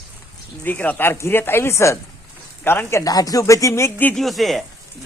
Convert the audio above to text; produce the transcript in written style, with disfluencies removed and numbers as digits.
દીકરા, તાર ઘીરે તો આવી છે જ. કારણ કે દાઢીઓ બધી મેક દીધું છે.